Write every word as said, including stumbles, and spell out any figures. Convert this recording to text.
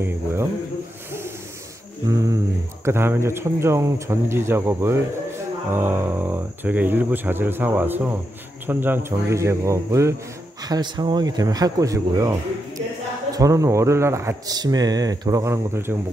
이고요. 음, 그 다음에 이제 천정 전기 작업을, 어, 저희가 일부 자재를 사와서 천장 전기 작업을 할 상황이 되면 할 것이고요. 저는 월요일 날 아침에 돌아가는 것을 지금.